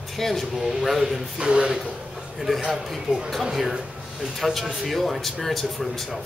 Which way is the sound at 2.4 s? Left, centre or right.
Centre.